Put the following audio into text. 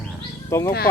ตรงกับ